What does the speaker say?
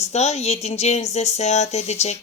Da 7. evinize seyahat edecek.